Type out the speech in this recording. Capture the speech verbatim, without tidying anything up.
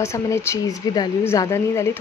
सा मैंने चीज़ भी डाली हूँ, ज़्यादा नहीं डाली।